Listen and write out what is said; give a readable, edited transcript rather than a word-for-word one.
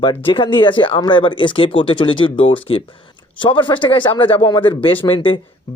But যেখান দিয়ে আছে আমরা এবার এসকেপ করতে চলেছি, ডোর স্কেপ। সবার ফার্স্টে গাইস আমরা যাবো আমাদের বেসমেন্টে।